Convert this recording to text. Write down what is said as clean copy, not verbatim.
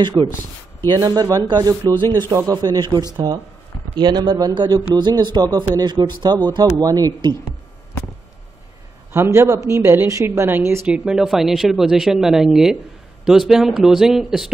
Goods, year number 1 का जो closing stock of finish goods था, ईयर नंबर 1 का जो closing stock of finish goods था वो था 180। हम जब अपनी बैलेंस शीट बनाएंगे, statement of financial position बनाएंगे, तो उस पर हम क्लोजिंग।